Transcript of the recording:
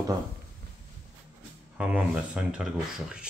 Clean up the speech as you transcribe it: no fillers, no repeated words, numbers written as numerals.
Burada hamam və sanitar qovşaq.